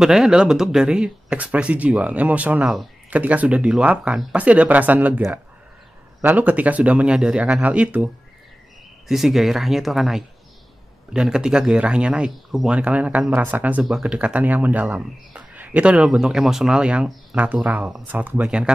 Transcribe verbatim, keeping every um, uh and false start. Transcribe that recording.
Sebenarnya adalah bentuk dari ekspresi jiwa, emosional. Ketika sudah diluapkan, pasti ada perasaan lega. Lalu ketika sudah menyadari akan hal itu, sisi gairahnya itu akan naik. Dan ketika gairahnya naik, hubungan kalian akan merasakan sebuah kedekatan yang mendalam. Itu adalah bentuk emosional yang natural, sangat kebahagiaan.